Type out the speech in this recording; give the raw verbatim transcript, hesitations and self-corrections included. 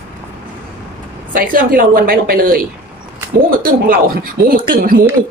ใส่เครื่องที่เรารวนไว้ลงไปเลย หมูหมึกกึ่งของเรา หมูหมึกกึ่งหมูหมึก